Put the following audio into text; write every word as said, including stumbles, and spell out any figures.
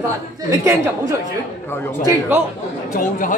你驚就唔好出嚟選。即係如果做就可以。